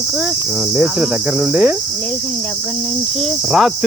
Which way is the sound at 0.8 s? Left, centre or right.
Centre.